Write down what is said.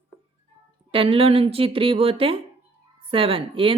10లో నుంచి 3 పోతే 7. ఏం?